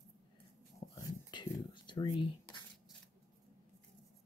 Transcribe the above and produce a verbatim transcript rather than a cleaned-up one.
One, two, three.